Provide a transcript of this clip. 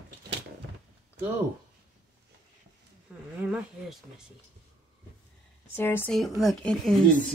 Go. Oh, man, my hair's messy. Seriously, look, it is.